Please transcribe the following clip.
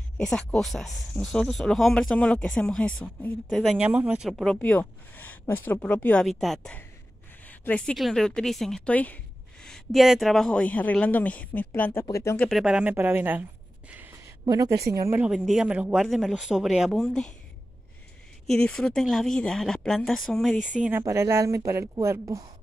Esas cosas. Nosotros los hombres somos los que hacemos eso. Y dañamos nuestro propio hábitat. Reciclen, reutilicen. Estoy día de trabajo hoy arreglando mis plantas porque tengo que prepararme para verano. Bueno, que el Señor me los bendiga, me los guarde, me los sobreabunde. Y disfruten la vida. Las plantas son medicina para el alma y para el cuerpo.